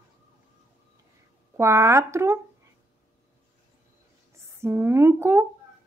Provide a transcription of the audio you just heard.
4, 5.